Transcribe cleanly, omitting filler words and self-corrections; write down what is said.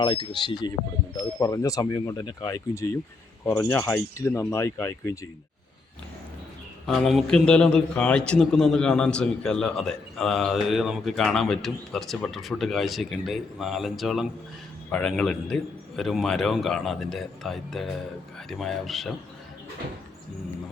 ധാരാളമായിട്ട് കൃഷി ചെയ്യപ്പെടുന്നുണ്ട്. അത് കുറഞ്ഞ സമയം കൊണ്ട് തന്നെ കായ്ക്കുകയും ചെയ്യും, കുറഞ്ഞ ഹൈറ്റിൽ നന്നായി കായ്ക്കുകയും ചെയ്യുന്നു. നമുക്ക് എന്തായാലും അത് കായ്ച്ചു നിൽക്കുന്നതൊന്ന് കാണാൻ ശ്രമിക്കാമല്ലോ. അതെ, അത് നമുക്ക് കാണാൻ പറ്റും. കുറച്ച് ബട്ടർ ഫ്രൂട്ട് കായ്ച്ചൊക്കെ ഉണ്ട്. നാലഞ്ചോളം പഴങ്ങളുണ്ട്. ഒരു മരവും കാണാം, അതിന്റെ താഴത്തെ കാര്യമായ വൃക്ഷം.